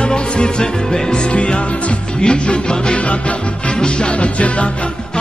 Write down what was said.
Nosnice, bez pijac i župa Milaka, šarac će daka.